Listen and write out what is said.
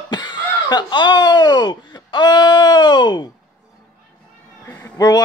Oh! Oh! We're